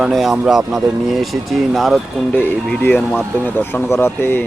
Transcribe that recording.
আমরা আপনাদের নিয়ে এসেছি নারদকুণ্ডে এই ভিডিওর মাধ্যমে দর্শন করাতে।